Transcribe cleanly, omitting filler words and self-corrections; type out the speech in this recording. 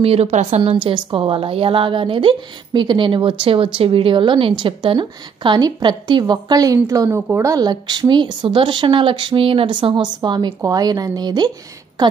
మీరు ప్రసన్నం చేసుకోవాలా ఎలాగనేది మీకు నేను వచ్చే వీడియోలో నేను చెప్తాను. కానీ ప్రతి ఒక్కళ్ళ ఇంట్లోనూ కూడా సుదర్శన లక్ష్మీ నరసింహస్వామి కాయిన్ అనేది.